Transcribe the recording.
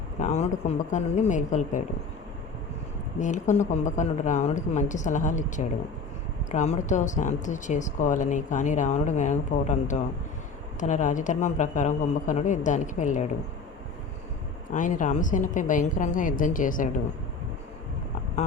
రావణుడు కుంభకర్ణుడిని మేల్కొల్పాడు. మేలుకొన్న కుంభకర్ణుడు రావణుడికి మంచి సలహాలు ఇచ్చాడు. రాముడితో శాంతి చేసుకోవాలని. కానీ రావణుడు వినకపోవడంతో తన రాజధర్మం ప్రకారం కుంభకర్ణుడు యుద్ధానికి వెళ్ళాడు. ఆయన రామసేనపై భయంకరంగా యుద్ధం చేశాడు.